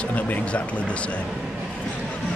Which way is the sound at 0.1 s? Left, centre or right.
Left.